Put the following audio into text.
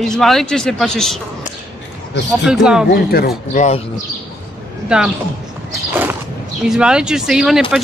Izvalit ćeš se pa ćeš opet Jesi tu u glavom bunkeru vlažno? Da. Izvalit ćeš se, Ivane, pa.